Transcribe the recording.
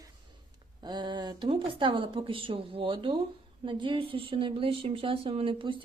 Тому поставила поки що в воду. Надіюся, що найближчим часом вони пустять.